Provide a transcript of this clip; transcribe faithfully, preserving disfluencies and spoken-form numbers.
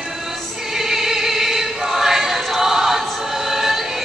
See by the dawn's early.